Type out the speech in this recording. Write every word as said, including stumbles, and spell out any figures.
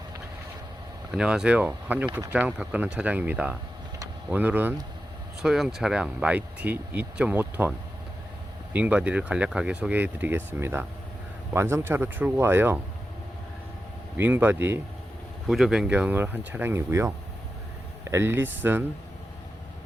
안녕하세요. 한중극장 박근은 차장입니다. 오늘은 소형 차량 마이티 이 점 오 톤 wing body를 간략하게 소개해 드리겠습니다. 완성차로 출고하여 wing body 구조 변경을 한 차량이고요. 앨리슨.